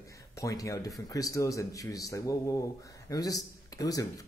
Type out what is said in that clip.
pointing out different crystals, and she was just like, whoa, whoa, whoa. It was a